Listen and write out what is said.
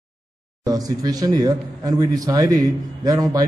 Situation here, and we decided that on by.